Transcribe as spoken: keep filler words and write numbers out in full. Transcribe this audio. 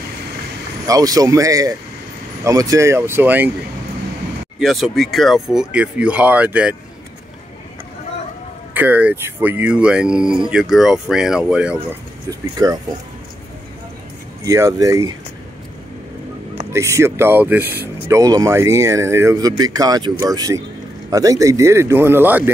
I was so mad. I'm gonna tell you, I was so angry. Yeah, so be careful if you hire that carriage for you and your girlfriend or whatever. Just be careful. Yeah, they, they shipped all this dolomite in, and it was a big controversy. I think they did it during the lockdown.